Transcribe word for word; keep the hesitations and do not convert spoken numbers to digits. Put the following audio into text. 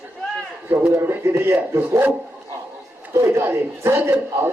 Що буде робити? Віддає Душку. Той далі в центр, але.